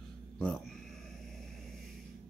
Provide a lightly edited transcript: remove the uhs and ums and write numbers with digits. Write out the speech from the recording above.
Well.